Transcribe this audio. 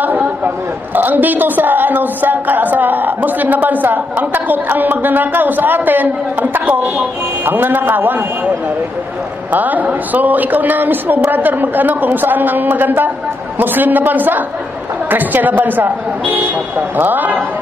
Ang dito sa ano sa Muslim na bansa, ang takot ang magnanakaw sa atin, ang takot ang nanakawan. Ha? So ikaw na mismo, brother, mag-ano kung saan ang maganda? Muslim na bansa, Christian na bansa. Ha?